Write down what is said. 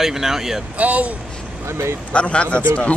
Not even out yet. Oh! I made. I don't have that stuff.